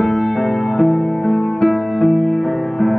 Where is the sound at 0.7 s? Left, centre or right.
Centre.